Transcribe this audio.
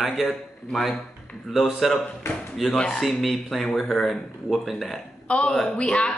I get my little setup, you're gonna see me playing with her and whooping that. Oh, we